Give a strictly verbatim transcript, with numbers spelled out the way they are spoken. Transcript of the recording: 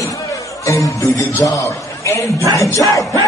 And do your job. And do your job.